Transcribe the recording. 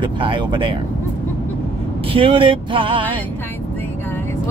Pie over there. Cutie pie. Valentine's Day, guys.